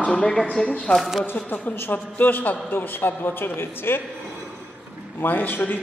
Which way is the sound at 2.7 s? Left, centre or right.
Left.